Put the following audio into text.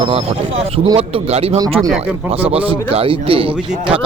ঘটনা ঘটে। শুধুমাত্র গাড়ি ভাঙচুর নয়, পাশাপাশি গাড়িতে থাকা।